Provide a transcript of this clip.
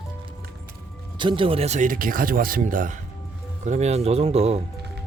전정을 해서 이렇게 가져왔습니다. 그러면 요 정도.